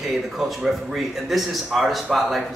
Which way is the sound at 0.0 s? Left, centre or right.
Centre.